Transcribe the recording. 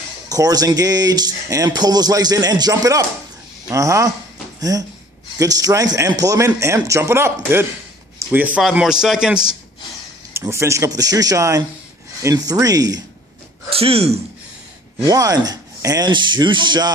Core's engaged, and pull those legs in and jump it up. Uh-huh. Yeah. Good strength, and pull them in and jump it up. Good. We get 5 more seconds. We're finishing up with the Shoeshine in 3, 2, 1, and Shoeshine.